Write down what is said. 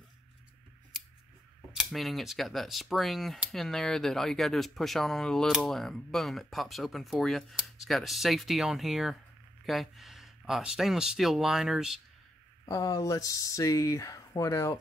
Meaning it's got that spring in there that all you gotta do is push on it a little and boom, it pops open for you. It's got a safety on here, okay? Stainless steel liners. Let's see what else.